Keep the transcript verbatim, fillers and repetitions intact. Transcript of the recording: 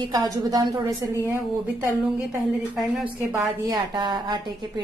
ये काजू बादाम थोड़े से लिए हैं, वो भी तल लूंगी पहले रिफाइंड में, उसके बाद ये आटा आटे के पेड़े।